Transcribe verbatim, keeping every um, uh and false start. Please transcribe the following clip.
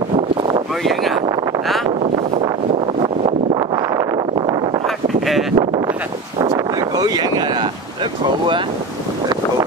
Ngồi vẫn à đó. Cụ vẫn rồi nè, nó phụ á, phụ.